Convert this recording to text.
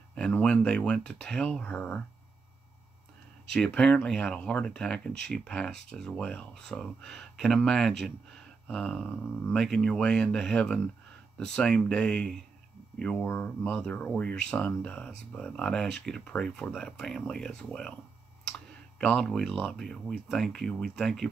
And when they went to tell her, she apparently had a heart attack and she passed as well. So can imagine making your way into heaven the same day your mother or your son does. But I'd ask you to pray for that family as well. God, we love you. We thank you. We thank you.